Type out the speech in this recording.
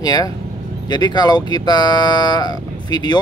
Ya. Jadi kalau kita video.